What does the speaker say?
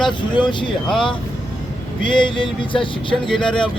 सूर्यवंशी हा BA LLBचा शिक्षण घेणाऱ्या.